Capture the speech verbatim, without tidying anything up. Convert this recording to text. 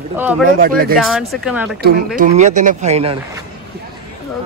ഓ, അവിടെ full dance ഒക്കെ നടക്കുന്നുണ്ട്. തുമ്മിയാ തന്നെ ഫൈനാണ്.